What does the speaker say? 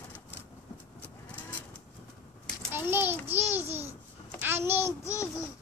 I need Gigi. I need Gigi.